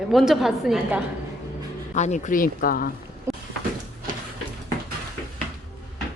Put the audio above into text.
먼저 봤으니까. 아니, 그러니까.